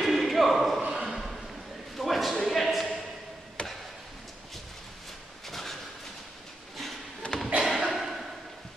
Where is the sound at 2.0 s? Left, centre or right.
Centre.